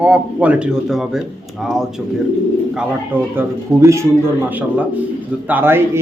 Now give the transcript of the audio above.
Top কোয়ালিটির হতে হবে, লাল চোখের কালারটা হতে হবে খুবই সুন্দর মাশাল্লাহ। তো তারাই।